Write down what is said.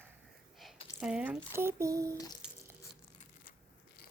말랑TV.